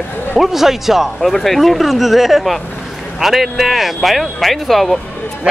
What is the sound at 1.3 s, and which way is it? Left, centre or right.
Speech, centre.